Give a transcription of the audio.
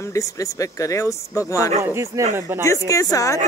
हम डिसरिस्पेक्ट कर रहे हैं उस भगवान को जिसने हमें बना जिसके साथ।